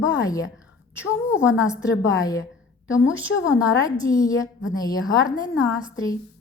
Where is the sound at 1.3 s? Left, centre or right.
Centre.